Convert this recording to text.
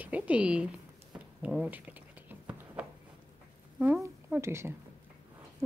Betty. Oh, die Betty, Betty. Wat is ze?